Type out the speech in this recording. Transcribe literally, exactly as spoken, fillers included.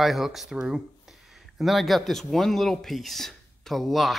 Hooks through. And then I got this one little piece to lock.